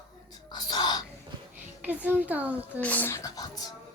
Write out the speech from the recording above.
Aso. Kızım doldu. Kapat.